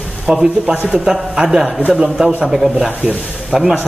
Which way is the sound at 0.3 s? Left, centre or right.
Centre.